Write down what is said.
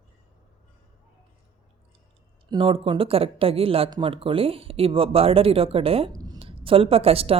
ನೋಡಿಕೊಂಡು ಕರೆಕ್ಟಾಗಿ ಲಾಕ್ ಮಾಡ್ಕೊಳ್ಳಿ. ಈ ಬಾರ್ಡರ್ ಇರೋ ಕಡೆ ಸ್ವಲ್ಪ ಕಷ್ಟ.